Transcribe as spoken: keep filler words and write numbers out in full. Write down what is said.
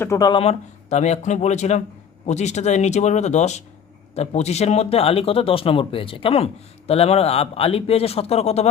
Total আমার। তা আমি এক্ষুনি বলেছিলাম পঁচিশটা নিচে বসবে তো দশ, তা পঁচিশের মধ্যে আলী কত দশ নম্বর পেয়েছে, কেমন? তাহলে আমার আলী পেয়েছে শতকরা কত ভাগ?